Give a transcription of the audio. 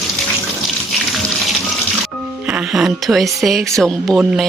อาหารถ้วยเซกสมบูรณ์แล